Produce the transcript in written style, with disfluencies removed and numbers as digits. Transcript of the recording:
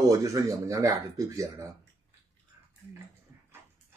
我就说你们娘俩是对撇的。